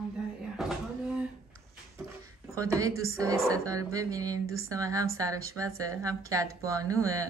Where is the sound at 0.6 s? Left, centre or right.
Centre.